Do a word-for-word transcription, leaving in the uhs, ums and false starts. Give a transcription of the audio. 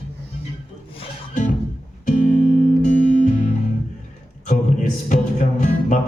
Kogo nie spotkam, ma.